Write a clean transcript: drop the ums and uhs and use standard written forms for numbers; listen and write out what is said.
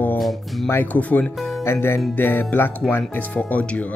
Microphone, and then the black one is for audio.